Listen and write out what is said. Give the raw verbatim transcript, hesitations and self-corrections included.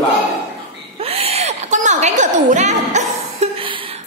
Con mở cánh cửa tủ ra.